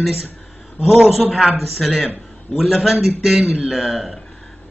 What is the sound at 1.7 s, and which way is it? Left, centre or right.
Speech, centre.